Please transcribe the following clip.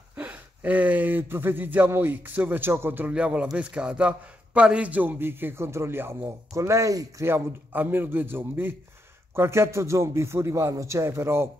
E profetizziamo X, perciò controlliamo la pescata. Pari i zombie che controlliamo. Con lei creiamo almeno due zombie. Qualche altro zombie fuori mano c'è, però.